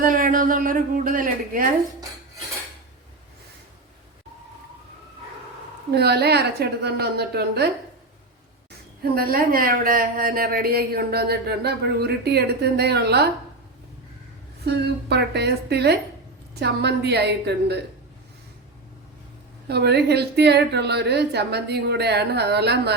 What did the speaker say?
വേണമെന്നുള്ളൊരു കൂടുതൽ എടുക്കുക. ഇതുപോലെ അരച്ചെടുത്തോണ്ട് വന്നിട്ടുണ്ട്. ഉണ്ടല്ല, ഞാൻ ഇവിടെ അതിനെ റെഡിയാക്കി കൊണ്ടുവന്നിട്ടുണ്ട്. അപ്പോൾ ഉരുട്ടി എടുത്തതേയുള്ള സൂപ്പർ ടേസ്റ്റിൽ ചമ്മന്തി ആയിട്ടുണ്ട്. അപ്പോൾ ഹെൽത്തി ആയിട്ടുള്ളൊരു ചമ്മന്തിയും കൂടെയാണ്. അതുപോലെ.